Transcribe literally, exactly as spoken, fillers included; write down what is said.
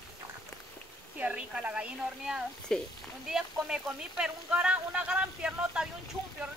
Qué rica la gallina horneada. Sí. Un día me comí, pero un gran, una gran piernota de un chumpe.